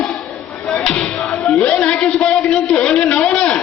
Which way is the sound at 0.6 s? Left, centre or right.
Left.